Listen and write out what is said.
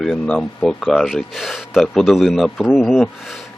Він нам покаже. Так, подали напругу.